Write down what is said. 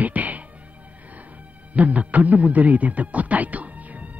ಬೇಟೆ ನನ್ನ ಕಣ್ಣು ಮುಂದೆನೇ ಇದೆ ಅಂತ ಗೊತ್ತಾಯ್ತು.